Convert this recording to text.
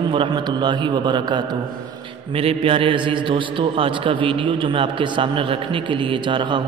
वरहमतुल्लाहि वबरकातुहू। मेरे प्यारे अजीज़ दोस्तों, आज का वीडियो जो मैं आपके सामने रखने के लिए जा रहा हूँ।